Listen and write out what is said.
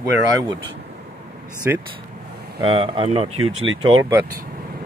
Where I would sit. I'm not hugely tall, but